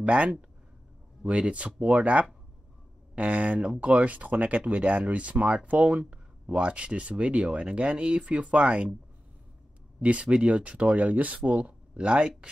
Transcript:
Band with its support app, and of course to connect it with Android smartphone, watch this video. And again, if you find this video tutorial useful, like,